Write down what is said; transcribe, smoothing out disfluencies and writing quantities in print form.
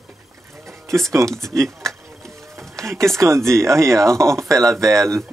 Qu'est-ce qu'on dit? Qu'est-ce qu'on dit? Rien, on fait la belle.